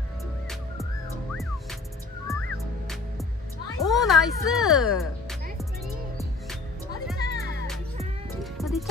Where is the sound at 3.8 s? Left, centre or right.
Centre.